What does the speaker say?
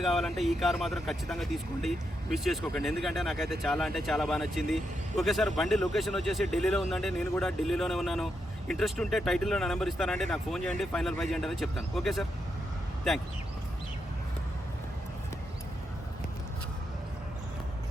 కావాలంటే ఈ కారు మాత్రం ఖచ్చితంగా తీసుకోండి, మిస్ చేసుకోకండి. ఎందుకంటే నాకైతే చాలా అంటే చాలా బాగా నచ్చింది. ఓకే సార్, బండి లొకేషన్ వచ్చేసి ఢిల్లీలో ఉందండి. నేను కూడా ఢిల్లీలోనే ఉన్నాను. ఇంట్రెస్ట్ ఉంటే టైటిల్లో నా నెంబర్ ఇస్తానండి, నాకు ఫోన్ చేయండి, ఫైనల్ ప్రైజ్ ఏంటని చెప్తాను. Okay sir, thank you.